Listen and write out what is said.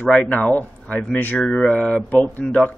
Right now, I've measured both inductors.